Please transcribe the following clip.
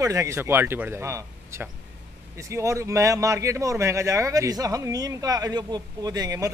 बढ़ जाएगी। अच्छा, क्वालिटी बढ़ जाएगी। हाँ। अच्छा, इसकी और मार्केट में और महंगा जाएगा अगर इसे हम नीम का वो देंगे।